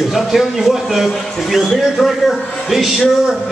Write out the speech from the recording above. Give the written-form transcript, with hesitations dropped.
I'm telling you what, though, if you're a beer drinker, be sure.